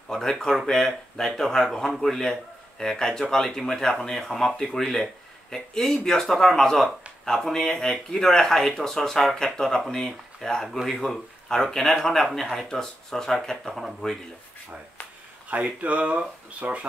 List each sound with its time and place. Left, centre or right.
0.1 s speech: centre
15.5 s speech: right